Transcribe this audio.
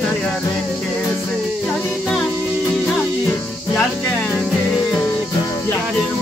Yalkene.